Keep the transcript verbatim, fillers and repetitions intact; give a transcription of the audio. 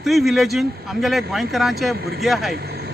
थंय विलेजीन आमगेले गोंयकारांचे भुरगे आहाय.